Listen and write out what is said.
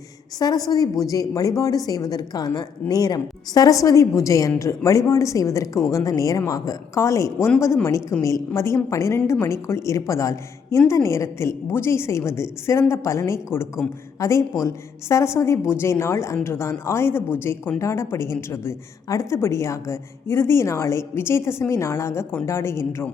சரஸ்வதி பூஜை வழிபாடு செய்வதற்கான நேரம். சரஸ்வதி பூஜை அன்று வழிபாடு செய்வதற்கு உகந்த நேரமாக காலை 9 மணிக்கு மேல் மதியம் 12 மணிக்குள் இருப்பதால் இந்த நேரத்தில் பூஜை செய்வது சிறந்த பலனை கொடுக்கும். அதேபோல் சரஸ்வதி பூஜை நாள் அன்றுதான் ஆயுத பூஜை கொண்டாடப்படுகின்றது. அடுத்தபடியாக இறுதி நாளை விஜயதசமி நாளாக கொண்டாடுகின்றோம்.